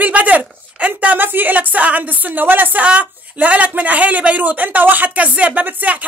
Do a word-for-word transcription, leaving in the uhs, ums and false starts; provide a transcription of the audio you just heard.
بدر، انت ما في لك ثقة عند السنة ولا ثقة لك من أهالي بيروت، انت واحد كذاب ما بتساعد.